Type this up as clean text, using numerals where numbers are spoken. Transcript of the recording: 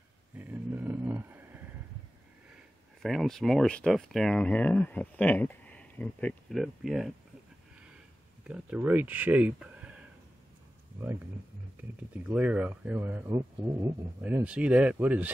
And found some more stuff down here, I think. Haven't picked it up yet, but got the right shape. If I can get the glare off here. Oh, I didn't see that. What is